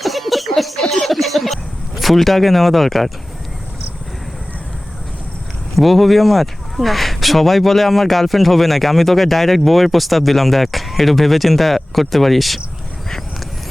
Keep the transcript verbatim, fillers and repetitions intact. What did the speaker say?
ফুলটা আগে নেওয়া দরকার। বউ হবি আমার? না। সবাই বলে আমার গার্লফ্রেন্ড হবে নাকি, আমি তোকে ডাইরেক্ট বউয়ের প্রস্তাব দিলাম, দেখ একটু ভেবে চিন্তা করতে পারিস।